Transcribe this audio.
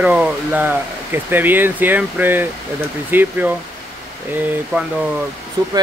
Que esté bien siempre, desde el principio. Cuando supe